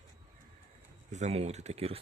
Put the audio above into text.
Замовити такі.